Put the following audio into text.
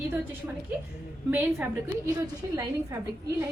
ఇది వచ్చేసి మనకి మెయిన్ ఫ్యాబ్రిక్, ఇది వచ్చేసి లైనింగ్ ఫ్యాబ్రిక్. ఈ